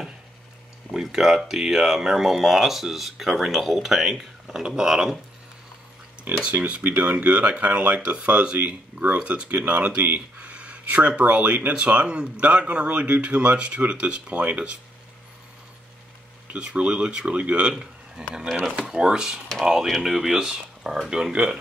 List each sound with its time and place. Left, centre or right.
0.9 s speech: centre
6.4 s speech: right
16.5 s speech: right